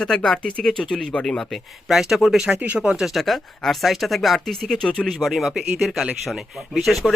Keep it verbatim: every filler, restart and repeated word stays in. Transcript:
থাকবে আটত্রিশ থেকে চৌচল্লিশ বডির মাপে। প্রাইসটা পড়বে সাঁত্রিশশো পঞ্চাশ টাকা। আর সাইজটা থাকবে আটত্রিশ থেকে চৌচল্লিশ বডির মাপে। ঈদের কালেকশনে বিশেষ করে।